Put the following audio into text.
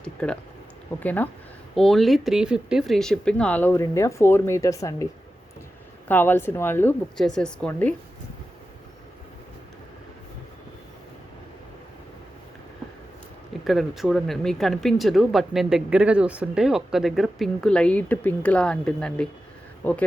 ఇక్కడ, ఓకేనా? Only 350 free shipping all over India, 4 meters అండి. కావాల్సిన వాళ్ళు బుక్ చేసేసుకోండి. ఇక్కడ చూడండి, మీకు కనిపించదు, బట్ నేను దగ్గరగా చూస్తుంటే ఒక్క దగ్గర పింక్, లైట్ పింక్లా అంటుందండి. ఓకే.